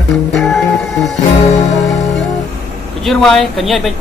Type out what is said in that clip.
Ka jingrwai kan ïaid beit.